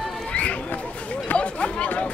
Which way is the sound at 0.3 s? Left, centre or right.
Left.